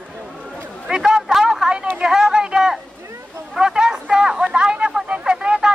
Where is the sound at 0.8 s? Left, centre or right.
Centre.